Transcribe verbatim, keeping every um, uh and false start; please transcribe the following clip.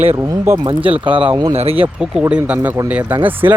ரொம்ப மஞ்சள் கலராகவும் நிறைய பூக்கக்கூடிய தன்மை கொண்டதாங்க. சில.